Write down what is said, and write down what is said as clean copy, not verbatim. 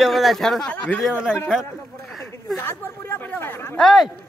बनाई छाड़, वीडियो बनाई छाड़। এই।